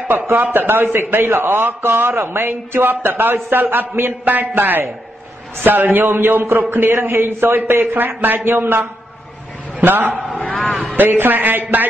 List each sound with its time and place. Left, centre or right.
0.3 s a man's voice: right
9.8 s a man's voice: right
10.4 s a man's voice: left
11.0 s a man's voice: right